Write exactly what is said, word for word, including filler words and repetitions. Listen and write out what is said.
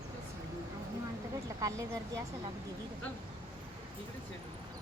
आज निवांत भेटलं. काल लय गर्दी असेल अगदी तिथं.